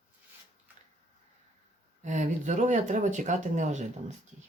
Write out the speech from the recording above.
Від здоров'я треба чекати неожиданностей.